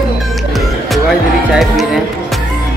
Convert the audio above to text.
तो गाइस अभी चाय पी रहे हैं।